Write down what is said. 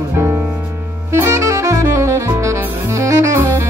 (no speech)